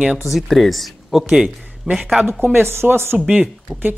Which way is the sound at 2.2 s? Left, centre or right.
Centre.